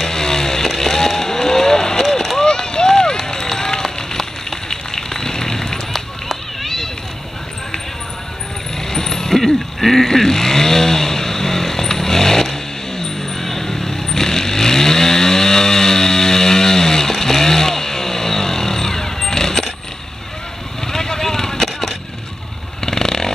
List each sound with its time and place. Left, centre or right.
0.0 s vehicle: centre
2.3 s a sound: left
3.5 s run: centre
5.9 s run: centre
8.7 s vehicle: centre
17.1 s chainsaw: centre
20.8 s vehicle: centre
22.8 s a sound: centre